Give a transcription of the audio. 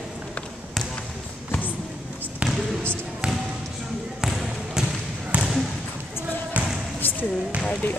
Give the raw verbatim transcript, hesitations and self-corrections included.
Still already.